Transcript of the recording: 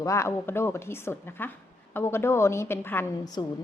ว่าอะโวคาโดกะทิสดนะคะอะโวคาโดนี้เป็นพันธุ์